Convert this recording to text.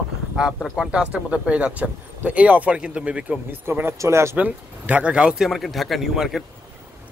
আপনার কন্ট্রাস্টের মধ্যে পেয়ে যাচ্ছেন। তো এই অফার কিন্তু মেবি কেউ মিস করবে না, চলে আসবেন Dhaka Gausia market, Dhaka new market.